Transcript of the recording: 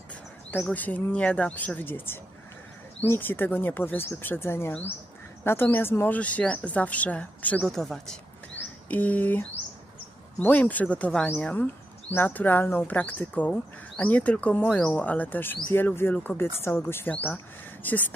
Tego się nie da przewidzieć. Nikt ci tego nie powie z wyprzedzeniem. Natomiast możesz się zawsze przygotować. I moim przygotowaniem, naturalną praktyką, a nie tylko moją, ale też wielu, wielu kobiet z całego świata, się